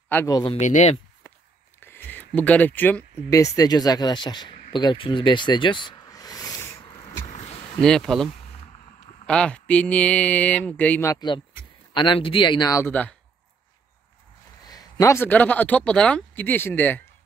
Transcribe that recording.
Ag oğlum benim. Bu garipçüm besleyeceğiz arkadaşlar. Bu garipçimizi besleyeceğiz. Ne yapalım? Ah benim kıymatlım. Anam gidiyor yine aldı da. Ne yapsın? Garapa topladı anam. Gidiyor şimdi.